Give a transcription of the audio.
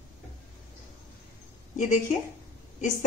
ये देखिए, इस